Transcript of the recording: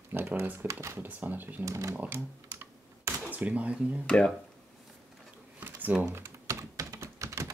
Knight Rider Skript, also das war natürlich in einem anderen Ordner. Kannst du die mal halten hier? Ja. So.